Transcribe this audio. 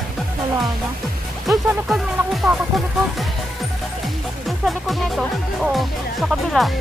Wala na. Doon sa likod, may nakita ako sa likod. Doon sa likod nito. Oo, sa kabila.